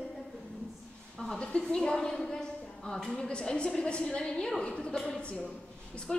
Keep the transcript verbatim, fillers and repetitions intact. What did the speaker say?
Это принц. Ага, так ты к ним... Я у них в гостях. А, ты у них в гостях. Они тебя пригласили на Венеру, и ты туда полетела. И сколько